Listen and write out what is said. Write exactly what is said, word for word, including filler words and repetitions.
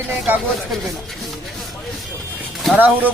কাগজ ফেলবে না, তাড়াহুড়ো।